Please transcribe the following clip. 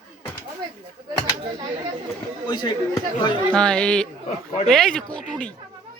হ্যাঁ, এই যে কতুড়ি।